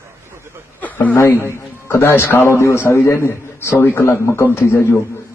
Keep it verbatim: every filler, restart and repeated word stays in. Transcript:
પણ નહીં, કદાચ કાળો દિવસ આવી જાય ને, ચોવીસ કલાક મકમ થઈ જજો.